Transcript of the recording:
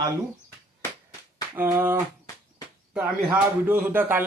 आलू. तर आम्ही हा व्हिडिओ सुद्धा काढला.